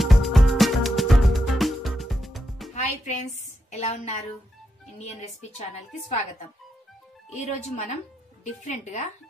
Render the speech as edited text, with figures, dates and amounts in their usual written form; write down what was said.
Hi friends, ఎలా ఉన్నారు? Indian recipe ఛానల్కి స్వాగతం. ఈరోజు మనం డిఫరెంట్గా